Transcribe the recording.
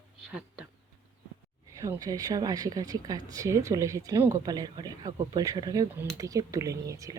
7টা। সংসারের সব আশিকাশি কাজ সেরে চলে এসেছিলাম গোপালের ঘরে, আর গোপাল সোনাকে ঘুম থেকে তুলে নিয়েছিলাম।